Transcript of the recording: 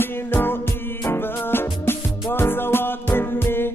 fear no evil, 'cause thou art with me.